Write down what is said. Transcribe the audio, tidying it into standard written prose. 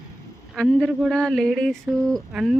అందరు కూడా లేడీసు అన్ని.